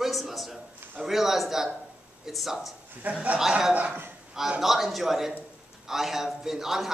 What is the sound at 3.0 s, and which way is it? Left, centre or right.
Speech, right.